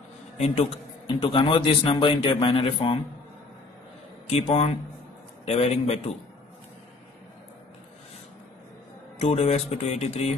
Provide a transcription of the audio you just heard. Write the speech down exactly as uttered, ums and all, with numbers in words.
And to, and to convert this number into a binary form, keep on dividing by two. two divided by two eighty-three.